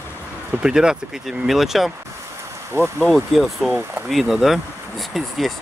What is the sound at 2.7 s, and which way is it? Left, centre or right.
Speech, right.